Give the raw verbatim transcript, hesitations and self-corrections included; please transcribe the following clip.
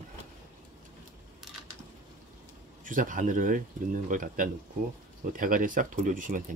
주사 바늘을 넣는 걸 갖다 놓고 대가리를 싹 돌려주시면 됩니다.